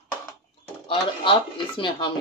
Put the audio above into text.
और अब इसमें हम